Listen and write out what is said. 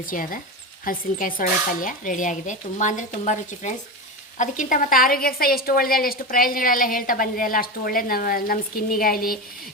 ರುಚಿಯಾದ ಹಲಸಿನಕಾಯಿ ಸೊಳ್ಳೆ ಪಲ್ಯ ರೆಡಿಯಾಗಿದೆ. ತುಂಬ ಅಂದರೆ ತುಂಬ ರುಚಿ ಫ್ರೆಂಡ್ಸ್. ಅದಕ್ಕಿಂತ ಮತ್ತು ಆರೋಗ್ಯಕ್ಕೆ ಸಹ ಎಷ್ಟು ಒಳ್ಳೆಯದು, ಎಷ್ಟು ಪ್ರಯೋಜನಗಳೆಲ್ಲ ಹೇಳ್ತಾ ಬಂದಿದೆ ಅಲ್ಲ, ಅಷ್ಟು ಒಳ್ಳೇದು ನಮ್ಮ ಸ್ಕಿನ್ನಿಗಾಗಲಿ.